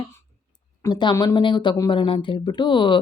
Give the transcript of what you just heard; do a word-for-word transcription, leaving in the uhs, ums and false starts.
ಮತ್ತು ಅಮ್ಮನ ಮನೆಗೂ ತೊಗೊಂಬರೋಣ ಅಂತ ಹೇಳ್ಬಿಟ್ಟು.